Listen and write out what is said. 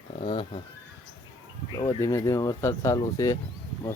હા હા, તો ધીમે ધીમે વરસાદ ચાલુ છે.